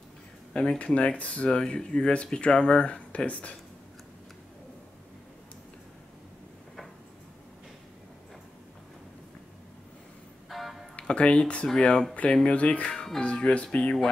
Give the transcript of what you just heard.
Let me connect the USB driver test. Okay, it will play music with USB